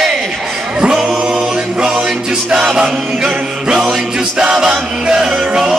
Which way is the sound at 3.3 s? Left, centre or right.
Right.